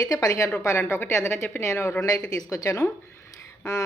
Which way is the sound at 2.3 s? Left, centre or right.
Left.